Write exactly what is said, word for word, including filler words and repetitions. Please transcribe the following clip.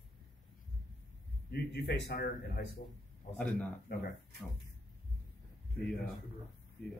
You you faced Hunter in high school? Also? I did not. Okay. No. The uh, the.